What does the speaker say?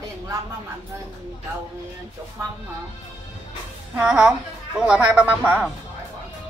Tiền Lâm á, mạnh hơn cầu chục mâm hả? Không, con làm 2-3 mâm hả?